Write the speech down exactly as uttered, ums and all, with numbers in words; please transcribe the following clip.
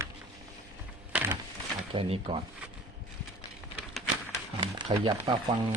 นะเอาแค่นี้ก่อน ขยับมาฟัง